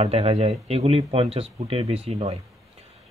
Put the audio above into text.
দেখা যায়। এগুলি 50 ফুটের বেশি নয়।